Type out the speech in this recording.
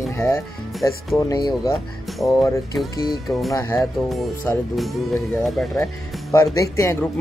है, वैसे तो नहीं होगा, और क्योंकि कोरोना है तो सारे दूर दूर रहे ज़्यादा बेटर है, पर देखते हैं ग्रुप।